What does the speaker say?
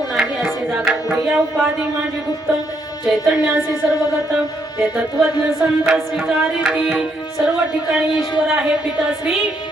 नाही असे जागा कुठे. या उपाधी माझी गुप्त, चैतन्यासी सर्वगत, ते तत्वज्ञ संत स्वीकारिती. सर्व ठिकाणी ईश्वर आहे पिताश्री.